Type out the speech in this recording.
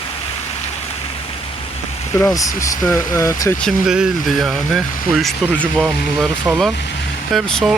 Biraz işte tekin değildi yani. Uyuşturucu bağımlıları falan. Hep.